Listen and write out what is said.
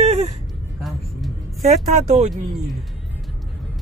Você tá doido, menino?